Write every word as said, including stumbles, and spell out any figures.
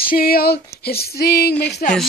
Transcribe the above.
Shield, his thing makes that His